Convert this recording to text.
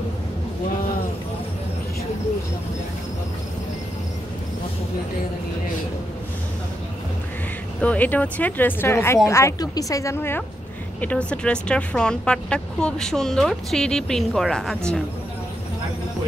তো এটা হচ্ছে ড্রেসটার, আরেকটু পিছাই যান হইয়া। এটা হচ্ছে ড্রেসটার ফ্রন্ট পার্টটা খুব সুন্দর 3D print করা। আচ্ছা।